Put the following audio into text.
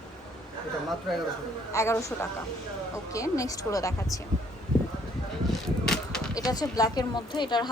এটা মাত্র 1100 টাকা। 1100 টাকা। ওকে, নেক্সটগুলো দেখাচ্ছি। এটা হচ্ছে ব্ল্যাকের মধ্যে, এটার।